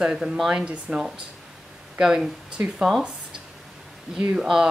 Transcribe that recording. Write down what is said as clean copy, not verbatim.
So the mind is not going too fast. You are